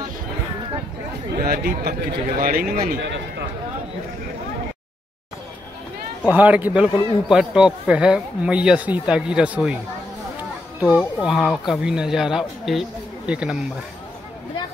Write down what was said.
यार दीपक की तो जुगाड़ ही नहीं बनी। पहाड़ के बिल्कुल ऊपर टॉप पे है मैया सीता की रसोई, तो वहाँ का भी नज़ारा एक नंबर।